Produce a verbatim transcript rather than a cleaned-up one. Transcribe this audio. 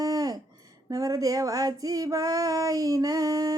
नवरदेवाची बाईन.